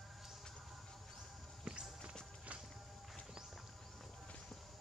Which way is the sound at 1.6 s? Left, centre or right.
Right.